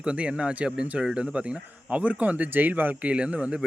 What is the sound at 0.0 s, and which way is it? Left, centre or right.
A man's voice, right.